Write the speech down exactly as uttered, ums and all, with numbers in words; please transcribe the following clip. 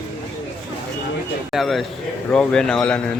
હવે રોપવેના ઓલાને.